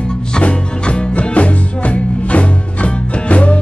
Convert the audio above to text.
Then you're strange.